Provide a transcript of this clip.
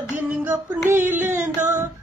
گھن گپ نہیں لیندا۔